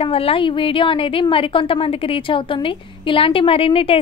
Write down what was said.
వల్ల ఈ వీడియో అనేది మరికొంతమందికి రీచ్ అవుతుంది. ఇలాంటి మరిన్ని